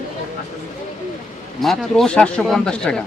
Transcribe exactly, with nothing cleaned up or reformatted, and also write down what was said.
মাত্র সাতশো পঞ্চাশ টাকা।